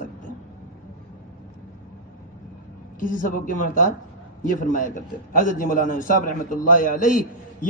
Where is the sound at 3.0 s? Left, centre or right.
Left.